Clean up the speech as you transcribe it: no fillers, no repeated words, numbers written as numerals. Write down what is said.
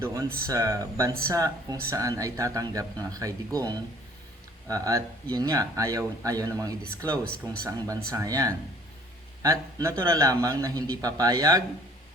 Doon sa bansa kung saan ay tatanggap nga kay Digong, at yun nga, ayaw namang i-disclose kung saang bansa yan. At natural lamang na hindi papayag.